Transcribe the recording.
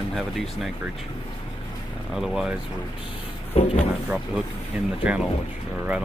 And have a decent anchorage. Otherwise, we're just gonna drop the hook in the channel, which are right.